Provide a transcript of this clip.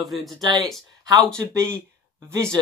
And today it's how to be Vision.